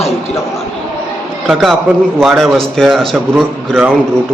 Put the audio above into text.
महायुतीला होणार आहे. काका, आपण वाड्या वस्त्या अशा ग्राउंड रूट.